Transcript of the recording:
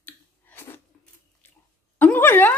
Ano kaya?